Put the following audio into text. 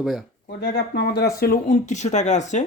ভাইয়া? ওটা আপনার আমাদের আছে হলো 2900 টাকা আছে।